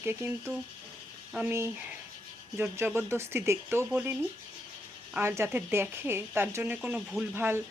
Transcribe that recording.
কিন্তু আমি জোর জবরদস্তি দেখতেও বলিনি, আর যাতে দেখে তার জন্য কোনো ভুলভাল।